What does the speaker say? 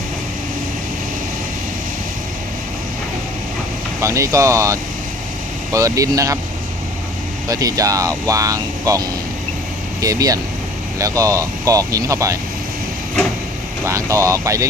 ฝั่งนี้ก็ เปิดดินนะครับ เพื่อที่จะวางกล่อง เกเบียน แล้วก็กอกหินเข้าไป วางต่อออกไปเ